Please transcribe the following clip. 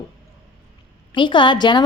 ఇక జనవరి